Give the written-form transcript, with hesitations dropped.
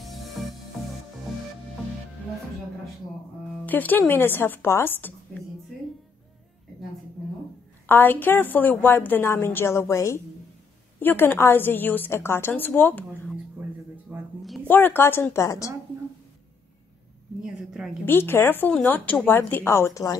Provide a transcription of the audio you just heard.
15 minutes have passed. I carefully wipe the numbing gel away. You can either use a cotton swab or a cotton pad. Be careful not to wipe the outline.